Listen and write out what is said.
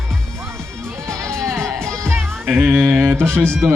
То щось.